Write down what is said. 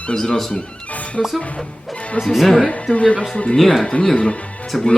To jest rosół. Rosół? Rosół Nie. skóry? Ty uwielbiasz słodkie. Nie, to nie jest rosół. Cebula.